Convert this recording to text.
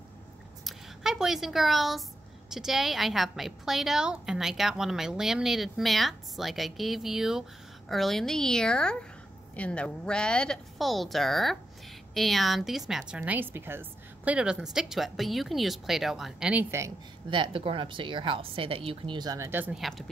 Hi, boys and girls. Today I have my Playdoh and I got one of my laminated mats like I gave you early in the year in the red folder. And these mats are nice because Play-Doh doesn't stick to it, but you can use Play-Doh on anything that the grown-ups at your house say that you can use on it. It doesn't have to be